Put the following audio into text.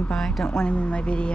By. Don't want him in my video.